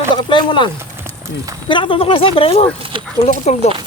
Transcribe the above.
Tuldok, play mo lang. Pinakatuldok na sa bre mo. Tuldok, tuldok.